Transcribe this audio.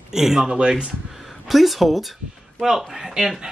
Even on the legs. Please hold. Well, and...